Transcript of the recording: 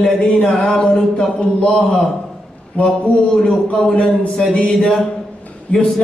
الذين آمنوا اتقوا الله وقولوا قولا سديدا. يصلح.